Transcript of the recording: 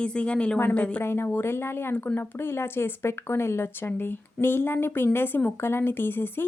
ఈజీగా నిలువ ఉంటుంది. ఎప్పుడైనా ఊరెళ్ళాలి అనుకున్నప్పుడు ఇలా చేసి పెట్టుకొని వెళ్ళొచ్చండి. నీళ్ళన్నీ పిండేసి ముక్కలన్నీ తీసేసి.